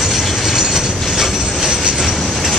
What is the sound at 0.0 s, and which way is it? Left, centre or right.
Train, centre.